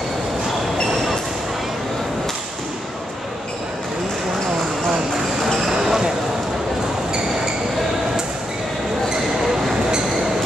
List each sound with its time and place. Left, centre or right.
5.6 s basketball bounce: centre